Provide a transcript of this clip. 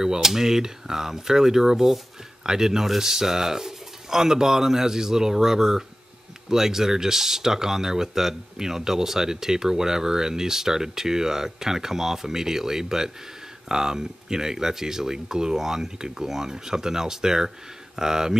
Well made, fairly durable. I did notice on the bottom it has these little rubber legs that are just stuck on there with the, you know, double-sided tape or whatever, and these started to kind of come off immediately, but you know, that's easily glue on. You could glue on something else there.